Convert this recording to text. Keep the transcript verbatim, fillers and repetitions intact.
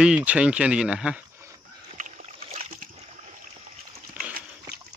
Chain kian digina ha.